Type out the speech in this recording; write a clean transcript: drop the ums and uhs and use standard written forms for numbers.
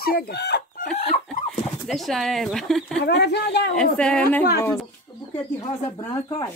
Chega. Deixa ela. Agora vem olhar outra. Essa é nervosa. O buquê de rosa branca, olha.